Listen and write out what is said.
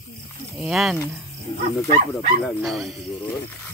Ayan. Ano kay po na pilang naon siguro.